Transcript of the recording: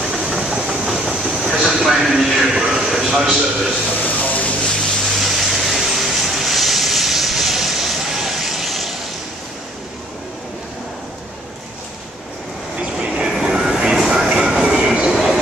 There's a plane in the area, there is no service. This weekend we're Feedback.